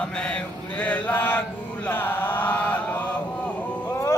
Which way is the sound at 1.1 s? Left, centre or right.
Left.